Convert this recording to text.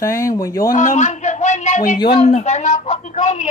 When your number, I'm just letting that bitch know she better not fucking call me.